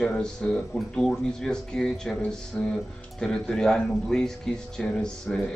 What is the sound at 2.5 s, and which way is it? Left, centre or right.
Speech, centre.